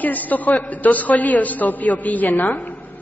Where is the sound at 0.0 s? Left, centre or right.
Left.